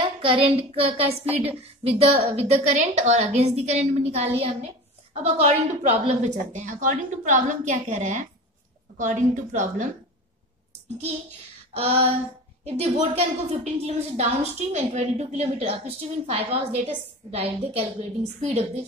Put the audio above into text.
Current का speed with the current और against the current में निकाल लिया हमने। अब according to problem पे चलते हैं। According to problem क्या कह रहा है, according to problem कि if the boat can go 15 kilometer downstream and 22 kilometer upstream in 5 hours, let us write the calculating speed of the